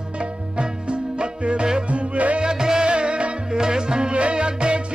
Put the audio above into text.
तेरे बूहे अग्गे, तेरे बूहे अग्गे।